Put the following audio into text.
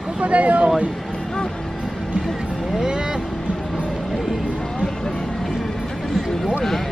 ここだよ。かわいい。すごいね。